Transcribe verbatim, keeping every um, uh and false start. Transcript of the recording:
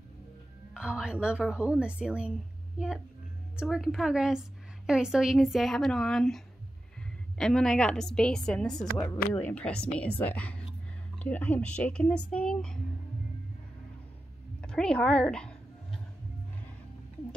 Oh, I love our hole in the ceiling. Yep, it's a work in progress. Anyway, so you can see I have it on. And when I got this basin, this is what really impressed me, is that, dude, I am shaking this thing pretty hard.